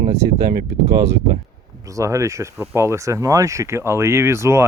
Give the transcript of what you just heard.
На цій темі підказуйте. Взагалі щось пропали сигнальчики, але є візуальні.